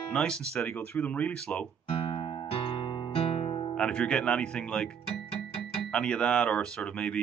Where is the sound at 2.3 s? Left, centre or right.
Left.